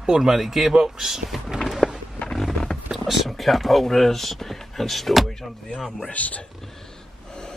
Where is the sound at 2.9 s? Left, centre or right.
Centre.